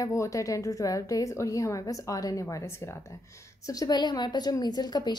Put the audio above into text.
वो होता है 10 to 12 days और ये हमारे पास RNA virus कहलाता है। सबसे पहले हमारे पास जो मीज़ल का पेशेंट।